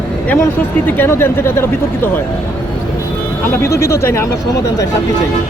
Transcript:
এমন সংস্কৃতি কেন দেন যেটা দ্বারা বিতর্কিত হয়? আমরা বিতর্কিত চাই না, আমরা সমাধান চাই, শান্তি চাই।